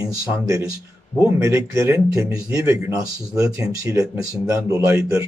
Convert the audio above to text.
İnsan deriz. Bu meleklerin temizliği ve günahsızlığı temsil etmesinden dolayıdır.